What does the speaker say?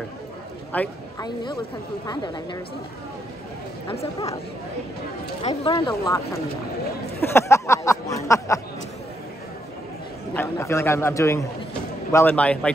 I knew it was Kung Fu Panda and I've never seen it. I'm so proud. I've learned a lot from you. Wise one. No, I feel like I'm doing well in my